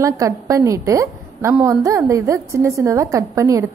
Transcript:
Cut பண்ணிவிட்டு நம்ம வந்து அந்த இதை சின்ன சின்னதாக கட் பண்ணி எடுத்து.